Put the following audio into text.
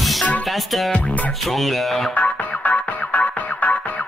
Faster, stronger.